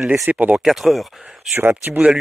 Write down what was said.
Le laisser pendant 4 heures sur un petit bout.